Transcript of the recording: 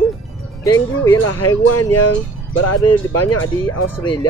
Kangaroo ialah haiwan yang berada banyak di Australia.